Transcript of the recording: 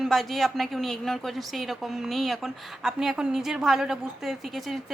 বা যে আপনাকে উনি ইগনোর করছেন সেই রকম নেই এখন। আপনি এখন নিজের ভালোটা বুঝতে শিখেছেন।